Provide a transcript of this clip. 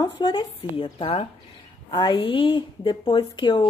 Florescia, tá? Aí, depois que eu